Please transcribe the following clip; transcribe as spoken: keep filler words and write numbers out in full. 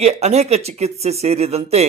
ಅನೇಕ ಚಿಕಿತ್ಸೆ ಸೇರಿದಂತೆ.